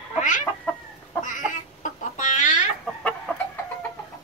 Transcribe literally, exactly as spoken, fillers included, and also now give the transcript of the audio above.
(no speech)